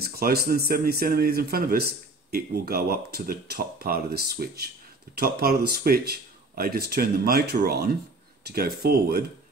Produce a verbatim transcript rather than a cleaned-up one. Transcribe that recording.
Closer than seventy centimeters in front of us, it will go up to the top part of the switch. The top part of the switch, I just turn the motor on to go forward.